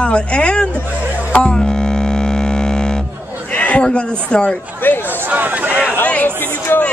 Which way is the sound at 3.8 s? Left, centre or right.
Left.